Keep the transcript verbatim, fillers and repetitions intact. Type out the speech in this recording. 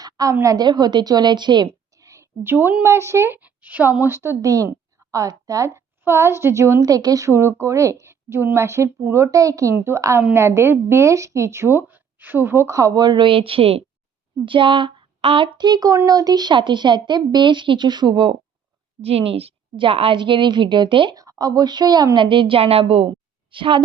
আপনাদের হতে চলেছে। জুন মাসের সমস্ত দিন, অর্থাৎ ফার্স্ট জুন থেকে শুরু করে জুন মাসের পুরোটাই কিন্তু আপনাদের বেশ কিছু শুভ খবর রয়েছে, যা আর্থিক উন্নতির সাথে সাথে বেশ কিছু শুভ জিনিস, যা আজকের এই ভিডিওতে অবশ্যই আপনাদের জানাবো।